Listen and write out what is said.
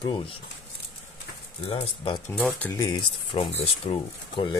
Sprues. Last but not least from the sprue collection.